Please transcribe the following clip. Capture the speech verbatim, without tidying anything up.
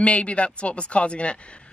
Maybe that's what was causing it.